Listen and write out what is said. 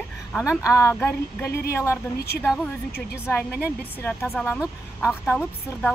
Анан галереялардын ичи дагы өзүнчө дизайн менен бир сыйра тазаланып, акталып, сырдалып.